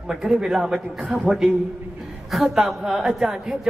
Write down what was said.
มันก็ได้เวลามาถึงข้าพอดี ข้าตามหาอาจารย์แทบจะ